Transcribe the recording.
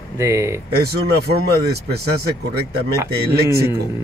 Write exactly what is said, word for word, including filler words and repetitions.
De... Es una forma de expresarse correctamente el léxico.